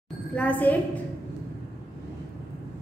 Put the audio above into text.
Class 8.